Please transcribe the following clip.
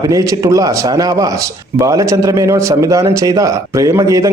അഭിനയിച്ചിട്ടുള്ള ഷാനവാസ് ബാലചന്ദ്രമേനോൻ സംവിധാനം ചെയ്ത പ്രേമഗീതം.